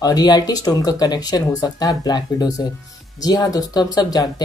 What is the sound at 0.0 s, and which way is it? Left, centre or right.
Speech, centre.